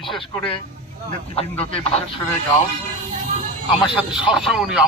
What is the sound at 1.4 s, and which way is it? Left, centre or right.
Speech, left.